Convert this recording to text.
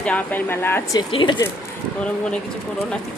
জামা প্যান্ট মেলা আছে, ঠিক আছে, কোনো মনে কিছু করো না।